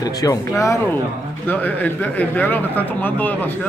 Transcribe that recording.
Restricción. Claro, el diálogo está tomando demasiado.